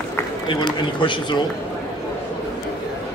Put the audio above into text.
Anyone, any questions at all?